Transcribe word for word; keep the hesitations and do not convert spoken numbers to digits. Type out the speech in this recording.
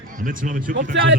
A my trzymamy kciuki także.